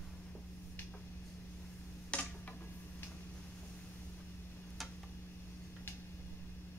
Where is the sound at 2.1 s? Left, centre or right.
Left.